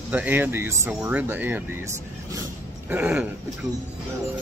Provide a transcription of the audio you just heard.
The Andes, so we're in the Andes.